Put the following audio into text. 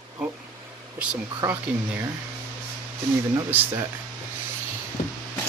Oh, there's some crocking there. Didn't even notice that.